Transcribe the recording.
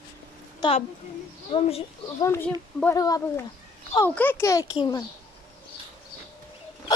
Tá, vamos embora lá para lá. Oh, o que é que é aqui, mano?